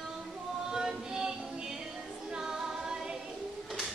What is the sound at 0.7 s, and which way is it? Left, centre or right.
Music, centre.